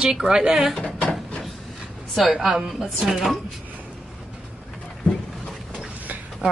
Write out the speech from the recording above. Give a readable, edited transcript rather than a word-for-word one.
Right there. So let's turn it on.